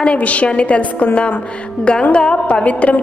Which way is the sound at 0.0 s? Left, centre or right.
Left.